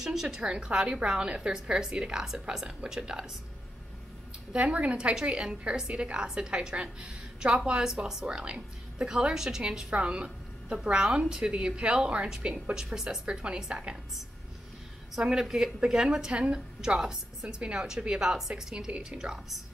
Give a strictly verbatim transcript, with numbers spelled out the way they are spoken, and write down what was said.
Should turn cloudy brown if there's peracetic acid present, which it does. Then we're going to titrate in peracetic acid titrant dropwise while swirling. The color should change from the brown to the pale orange pink, which persists for twenty seconds. So I'm going to begin with ten drops, since we know it should be about sixteen to eighteen drops.